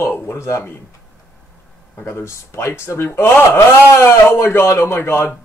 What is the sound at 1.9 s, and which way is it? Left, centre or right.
Speech, left.